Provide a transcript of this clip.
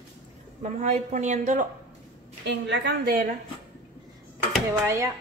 Vamos a ir poniéndolo en la candela que se vaya.